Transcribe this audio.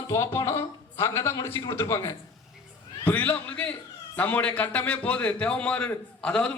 தோப்பானோ அங்கதான் கொண்டு சீட்டு கொடுத்துருப்பாங்க. புரியுதுல உங்களுக்கு? நம்முடைய கட்டமே போது தேவமாறு, அதாவது.